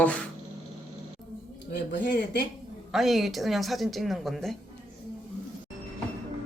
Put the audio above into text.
왜 뭐 해야 돼? 아니, 그냥 사진 찍는 건데.